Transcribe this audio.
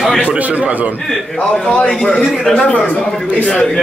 Put the shin pads on. Oh, you didn't get the memo.